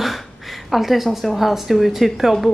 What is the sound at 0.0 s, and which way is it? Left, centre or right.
A woman's voice, centre.